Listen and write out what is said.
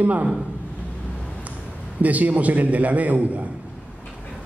Decíamos, era el de la deuda.